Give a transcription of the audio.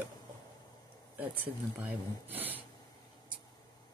That's in the Bible.